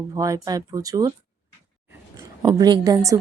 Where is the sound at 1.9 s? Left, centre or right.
Centre.